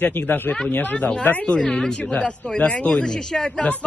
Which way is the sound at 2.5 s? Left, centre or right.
Left.